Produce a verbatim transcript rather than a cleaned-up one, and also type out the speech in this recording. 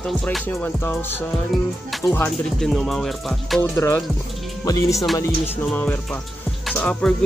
Itong price niya one thousand two hundred din, no, mga werpa. Toe drag, malinis na malinis, no, mga werpa. Sa upper